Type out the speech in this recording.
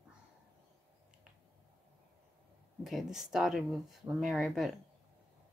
Okay, this started with Lemuria, but